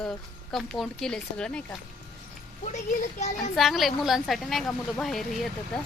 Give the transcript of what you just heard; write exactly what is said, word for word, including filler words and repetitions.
Compound केले सगळं नाही का. पुढे गेलं की आणि चांगलं आहे मुलांसाठी नाही का, मुलं बाहेर येतात.